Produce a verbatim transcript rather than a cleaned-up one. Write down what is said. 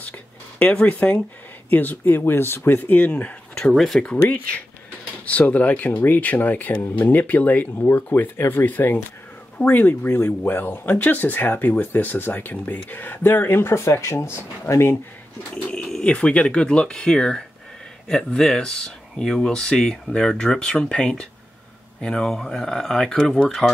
Everything is it was within terrific reach, so that I can reach and I can manipulate and work with everything really, really well. I'm just as happy with this as I can be. There are imperfections. I mean, if we get a good look here at this, you will see there are drips from paint. You know, I, I could have worked harder.